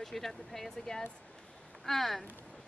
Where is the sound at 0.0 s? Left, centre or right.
Centre.